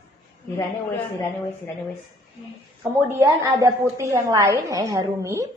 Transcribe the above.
Hirane wes, hirane wes, hirane wes. Kemudian ada putih yang lain, Harumi.